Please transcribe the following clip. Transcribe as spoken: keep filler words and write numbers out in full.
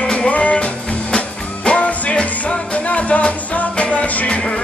World. Was it something I done, something that she heard?